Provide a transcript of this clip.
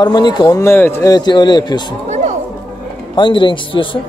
Harmonika onun, evet öyle yapıyorsun. Hangi renk istiyorsun?